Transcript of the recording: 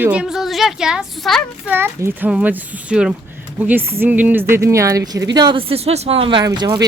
Dediğimiz olacak ya. Susar mısın? İyi tamam, hadi susuyorum. Bugün sizin gününüz dedim yani bir kere. Bir daha da size söz falan vermeyeceğim.